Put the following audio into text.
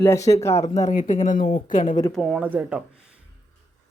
അഭിലാഷ് കാറിൽ നിന്ന് ഇറങ്ങിയിട്ട് ഇങ്ങനെ നോക്കുകയാണ് ഇവർ പോണത് കേട്ടോ.